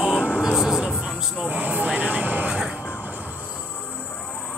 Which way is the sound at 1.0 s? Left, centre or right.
Right.